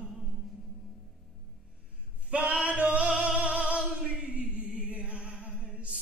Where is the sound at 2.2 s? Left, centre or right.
Right.